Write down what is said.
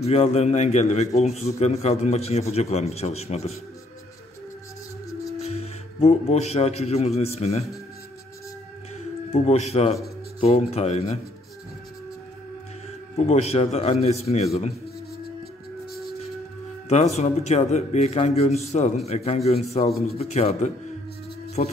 Rüyalarını engellemek, olumsuzluklarını kaldırmak için yapılacak olan bir çalışmadır. Bu boşluğa çocuğumuzun ismini, bu boşluğa doğum tarihini, bu boşluğa da anne ismini yazalım. Daha sonra bu kağıdı bir ekran görüntüsü alın. Ekran görüntüsü aldığımız bu kağıdı foto